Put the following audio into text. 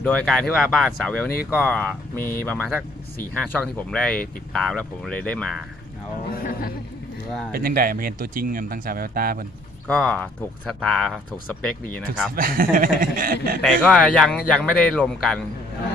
โดยการที่ว่าบ้านสาวแววนี้ก็มีประมาณสัก4-5ช่องที่ผมได้ติดตามแล้วผมเลยได้มา ເອົາ ວ່າ ເປັນຈັ່ງໃດມາເຫັນຕົວຈິງທາງສາວແວວຕາເພິ່ນ? ก็ถูกชะตาถูกสเปคดีนะครับ แต่ก็ยังไม่ได้ลมกัน